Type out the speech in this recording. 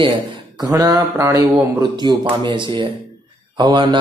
ઘણા પ્રાણીઓ મૃત્યુ પામે છે. હવાના.